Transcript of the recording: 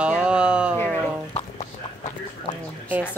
Oh.